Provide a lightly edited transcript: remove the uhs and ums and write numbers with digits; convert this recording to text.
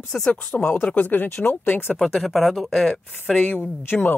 Precisa se acostumar. Outra coisa que a gente não tem, que você pode ter reparado, é freio de mão.